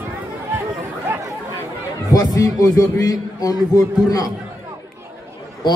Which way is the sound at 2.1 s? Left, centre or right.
Left.